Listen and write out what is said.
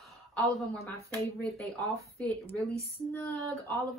All of them were my favorite. They all fit really snug. All of